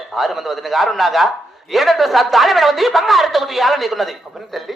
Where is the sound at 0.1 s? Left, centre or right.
Centre.